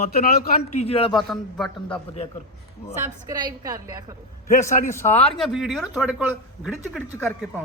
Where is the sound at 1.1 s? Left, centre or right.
Centre.